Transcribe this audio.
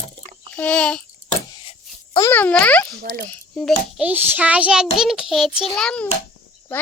হ্যাঁ। ও মামা, বলো। এই শ্বাস একদিন খেয়েছিলাম।